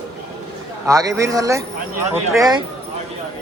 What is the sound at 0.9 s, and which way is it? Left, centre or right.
Speech, centre.